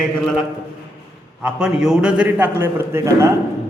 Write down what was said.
एकरला लागतं. आपण एवढं जरी टाकलं प्रत्येकाला.